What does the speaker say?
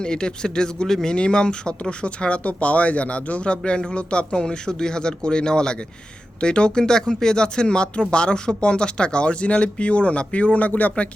এই টাইপসের ড্রেসগুলি মিনিমাম 1700 ছাড়া তো পাওয়াই যায় না। জোহরা ব্র্যান্ড হলো তো আপনার 1900 2000 করে নেওয়া লাগে। তো এটাও কিন্তু এখন পেয়ে যাচ্ছেন মাত্র 1250 টাকা। অরিজিনালি পিওরোনা, পিওরোনাগুলি আপনার।